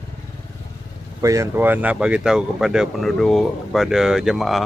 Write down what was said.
Apa yang tuan nak bagi tahu kepada penduduk, kepada jemaah?